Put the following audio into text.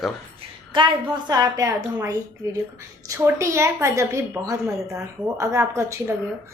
Guys बहुत सारा प्यार दो हमारी वीडियो को, छोटी है पर जब भी बहुत मज़ेदार हो। अगर आपको अच्छी लगी हो।